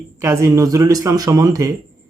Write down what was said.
কাজী নজরুল ইসলাম সম্বন্ধে।